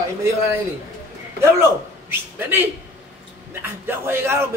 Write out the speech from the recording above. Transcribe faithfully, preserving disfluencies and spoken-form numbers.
Y me dijo la Nelly, diablo, vení. Ya voy a llegar.